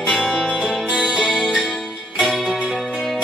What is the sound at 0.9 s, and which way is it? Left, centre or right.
Music, centre.